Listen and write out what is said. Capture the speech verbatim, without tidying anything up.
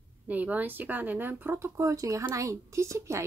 네, 이번 시간에는 프로토콜 중에 하나인 티씨피.